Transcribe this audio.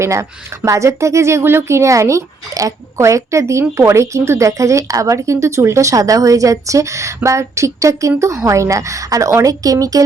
না। বাজার থেকে যেগুলো কিনে আনি কয়েকটা দিন পরে কিন্তু দেখা যায় আবার কিন্তু চুলটা সাদা হয়ে যাচ্ছে বা ঠিকঠাক কিন্তু হয় না। আর অনেক কেমিক্যাল।